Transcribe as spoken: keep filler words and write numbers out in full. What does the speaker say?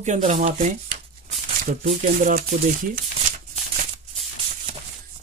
के अंदर हम आते हैं तो टू के अंदर आपको देखिए।